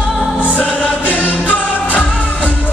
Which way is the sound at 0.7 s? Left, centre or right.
Left.